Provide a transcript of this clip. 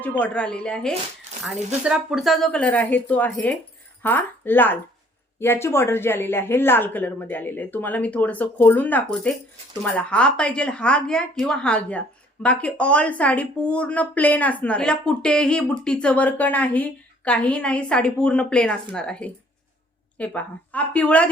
Border आलेली आहे. आणि दुसरा पुढचा जो कलर आहे तो आहे हा लाल. याची बॉर्डर जी आलेली आहे लाल कलरमध्ये आलेली आहे. तुम्हाला मी थोडंसं खोलून दाखवते. तुम्हाला हा पाहिजे हा घ्या किंवा हा घ्या. बाकी ऑल साडी पूर्ण प्लेन असणार. तिला कुठेही बुट्टीचं वर्क नाही, काही नाही, साडी पूर्ण प्लेन असणार आहे. हे पहा, हा पिवळा.